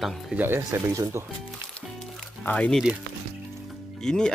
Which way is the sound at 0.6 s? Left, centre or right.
Right.